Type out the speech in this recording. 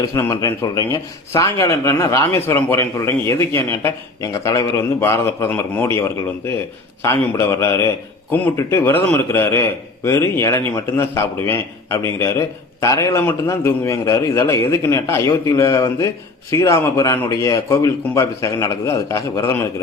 தரிசனம் பண்ணுறேன்னு சொல்கிறீங்க, சாயங்காலம் என்னன்னா ராமேஸ்வரம் போகிறேன்னு சொல்கிறீங்க. எதுக்கு ஏன்னு கேட்டால், எங்கள் தலைவர் வந்து பாரத பிரதமர் மோடி அவர்கள் வந்து சாமி கும்பிட வர்றாரு, கும்பிட்டுட்டு விரதம் இருக்கிறாரு, வெறும் இளநீ மட்டும்தான் சாப்பிடுவேன் அப்படிங்கிறாரு, தரையில் மட்டும்தான் தூங்குவேங்கிறாரு. இதெல்லாம் எதுக்குன்னு கேட்டால், அயோத்தியில் வந்து ஸ்ரீராம பிரானுடைய கோவில் கும்பாபிஷேகம் நடக்குது, அதுக்காக விரதம் இருக்கிறார்.